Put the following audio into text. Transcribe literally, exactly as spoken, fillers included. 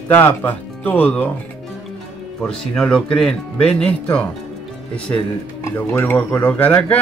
Tapas, todo. Por si no lo creen. ¿Ven esto? Es el, lo vuelvo a colocar acá.